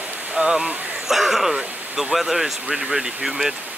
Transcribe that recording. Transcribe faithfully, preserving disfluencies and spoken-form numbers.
Um, the weather is really, really humid.